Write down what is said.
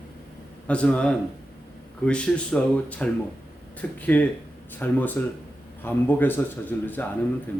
하지만 그 실수하고 잘못, 특히 잘못을 반복해서 저지르지 않으면 됩니다.